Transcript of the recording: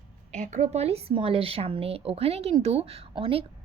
Acropolis মলের সামনে। ওখানে কিন্তু অনেক।